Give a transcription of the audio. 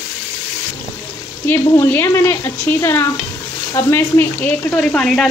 ये भून लिया मैंने अच्छी तरह। अब मैं इसमें एक कटोरी पानी डाल।